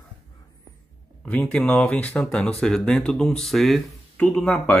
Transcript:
29 instantâneo, ou seja, dentro de um C, tudo na paz.